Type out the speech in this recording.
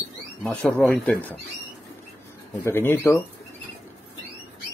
Macho rojo intenso. Muy pequeñito.